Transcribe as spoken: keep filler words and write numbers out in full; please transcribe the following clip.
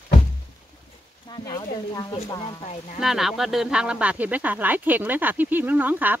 หน้าหนาวเดินทางลำบาก หน้าหนาวก็เดินทางลำบากเห็นไหมคะหลายเข่งเลยค่ะ พี่ๆน้องๆค่ะ